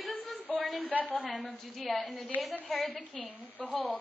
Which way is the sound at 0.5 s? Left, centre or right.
Centre.